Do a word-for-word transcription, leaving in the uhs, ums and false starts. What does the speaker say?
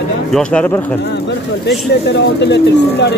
Yoshlari bir xil. Ha, bir xil. besh litr, olti litr sutlari.